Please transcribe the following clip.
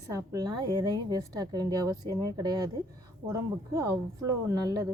சாப்பிட்லாம். எதையும் வேஸ்ட்டாக்க வேண்டிய அவசியமே கிடையாது. உடம்புக்கு அவ்வளோ நல்லது.